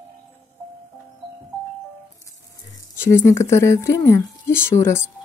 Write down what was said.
Через некоторое время еще раз.